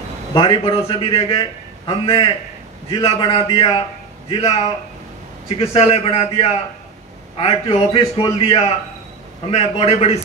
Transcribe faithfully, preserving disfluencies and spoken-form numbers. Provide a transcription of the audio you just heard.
भारी भरोसे भी रह गए। हमने जिला बना दिया, जिला चिकित्सालय बना दिया, R T O office खोल दिया, हमें बड़े बड़ी।